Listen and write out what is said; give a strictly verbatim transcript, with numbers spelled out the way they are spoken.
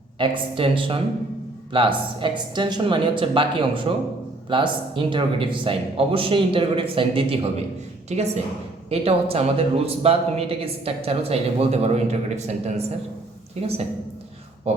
Extension plus, extension মানে হচ্ছে বাকি অংশ, plus interrogative sign. অবশ্যই ইন্টারোগেটিভ সাইন দিতে হবে, ঠিক আছে? এটা হচ্ছে আমাদের রুলস, বা তুমি এটাকে স্ট্রাকচারও চাইলে বলতে পারো ইন্টারোগেটিভ সেন্টেন্সের, ঠিক আছে?